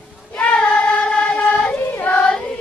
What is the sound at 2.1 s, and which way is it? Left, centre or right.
Music, left.